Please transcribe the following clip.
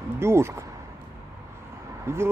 Дюшка. Иди.